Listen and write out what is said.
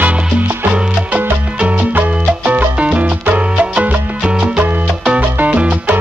(no speech)